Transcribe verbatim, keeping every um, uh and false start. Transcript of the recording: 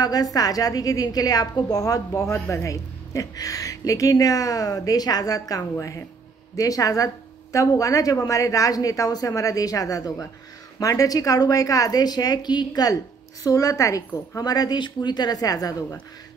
अगस्त आज़ादी के दिन के लिए आपको बहुत बहुत बधाई। लेकिन देश आज़ाद कहाँ हुआ है? देश आज़ाद तब होगा ना जब हमारे राजनेताओं से हमारा देश आज़ाद होगा। मांडरची कालूबाई का आदेश है कि कल सोलह तारीख को हमारा देश पूरी तरह से आज़ाद होगा।